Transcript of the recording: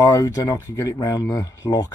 Then I can get it round the lock.